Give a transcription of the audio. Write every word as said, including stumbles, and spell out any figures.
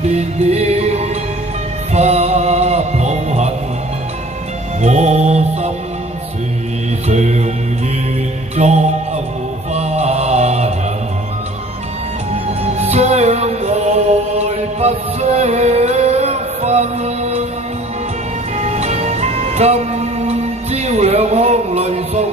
別了花抱恨，我心時常願作護花人，相愛不相分。今朝兩空淚送。